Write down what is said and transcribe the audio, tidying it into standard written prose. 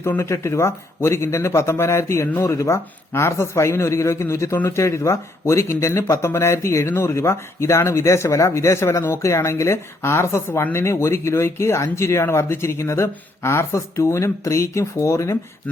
98 രൂപ, ഒരു കിൻഡലിന് 19,800 രൂപ. RSS 5-ന് ഒരു കിലോയ്ക്ക് 197 രൂപ, ഒരു കിൻഡലിന് 19,700 രൂപ. ഇതാണ് വിദേശ വില. വിദേശ വില നോക്കുകയാണെങ്കിൽ RSS 1-ന് ഒരു കിലോയ്ക്ക് 5 രൂപയാണ് വർദ്ധിച്ചിരിക്കുന്നത്. RSS 2-നും 3-ക്കും 4-നും.